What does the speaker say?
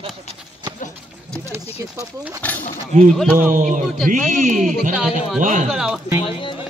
50 seconds pa po. Good for 3 para kay Takwan.